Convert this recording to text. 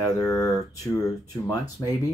Another two months maybe.